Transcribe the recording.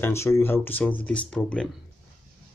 Can show you how to solve this problem.